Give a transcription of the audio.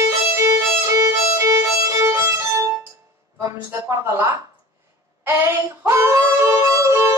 Vamos da corda Lá. Enrola.